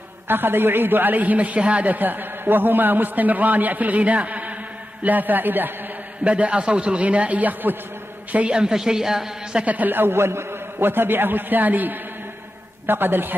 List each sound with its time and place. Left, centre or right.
0.3 s a man's voice: right
6.2 s a man's voice: right
8.5 s a woman's voice: centre
9.7 s a man's voice: right